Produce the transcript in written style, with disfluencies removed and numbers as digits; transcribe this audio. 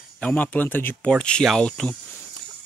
É uma planta de porte alto.